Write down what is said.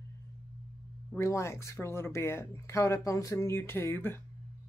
Relax for a little bit. Caught up on some YouTube.